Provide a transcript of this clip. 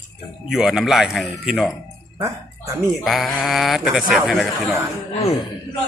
ยั่วน้ำลายให้พี่น้อง ฮะแต่มี ปาดเป็นตาแซ่บให้นะครับพี่น้อง